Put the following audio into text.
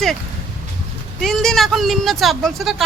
3 দিন এখন নিম্নচাপ বলছে তো।